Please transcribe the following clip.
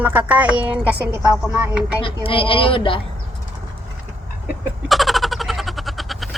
Makakain kasi hindi pa ako kumain. Thank you. Ay, ayuda.